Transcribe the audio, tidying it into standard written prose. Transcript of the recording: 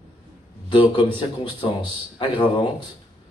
Comme circonstance aggravante.